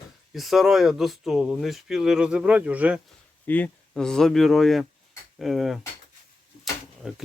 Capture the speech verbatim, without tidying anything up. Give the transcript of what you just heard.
Із сарая до столу. Не встигли розібрати, вже і забирає е,